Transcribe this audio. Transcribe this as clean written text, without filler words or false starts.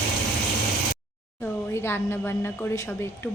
তো ওই রান্না বান্না করে সবে একটু।